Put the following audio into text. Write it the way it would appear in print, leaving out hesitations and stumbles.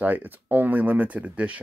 It's only limited edition.